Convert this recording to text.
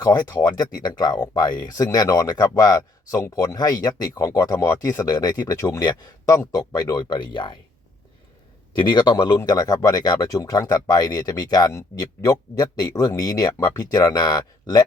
ขอให้ถอนญัตติดังกล่าวออกไป ซึ่งแน่นอนนะครับว่าส่งผลให้ญัตติของกทมที่เสนอในที่ประชุมเนี่ยต้องตกไปโดยปริยาย ทีนี้ก็ต้องมาลุ้นกันละครับว่าในการประชุมครั้งถัดไปเนี่ยจะมีการหยิบยกญัตติเรื่องนี้เนี่ยมาพิจารณาและ